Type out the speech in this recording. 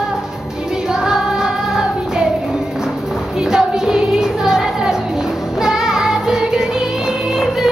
君を見てる。瞳そらさずにまっすぐに。